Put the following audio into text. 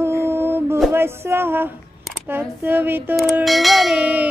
भुवस्वः तत्सवितुर्वरेण्यं।